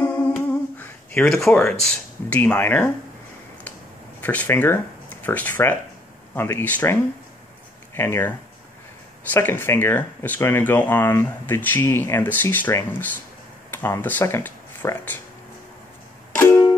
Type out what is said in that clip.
Here are the chords. D minor, first finger, first fret on the E string, and your second finger is going to go on the G and the C strings on the second fret.